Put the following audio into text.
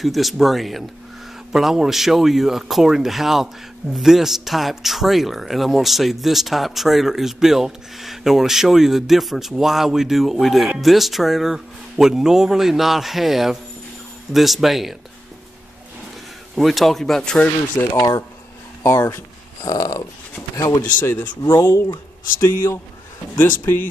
To this brand, but I want to show you according to how this type trailer, and I'm going to say this type trailer is built, and I want to show you the difference why we do what we do. This trailer would normally not have this band. When we talk about trailers that are how would you say this, rolled steel, this piece.